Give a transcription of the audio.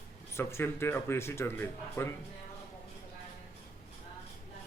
सपशेल ते अपयशी ठरले. पण.